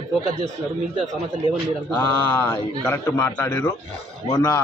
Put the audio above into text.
Focus చేస్తున్నారు, మిగతా సమస్యలు లేవని మీరు అనుకుంటున్నారు? కరెక్ట్ మాట్లాడారు. మొన్న.